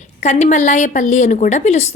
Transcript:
కందిమల్లాయపల్లి అని కూడా పిలుస్తారు.